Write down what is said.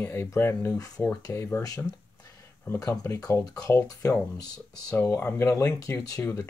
A brand new 4K version from a company called Cult Films. So I'm going to link you to the